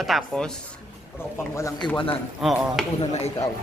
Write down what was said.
Tapos? Tropang walang iwanan. Oo. Una na ikaw.